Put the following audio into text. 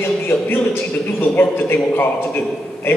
them the ability to do the work that they were called to do.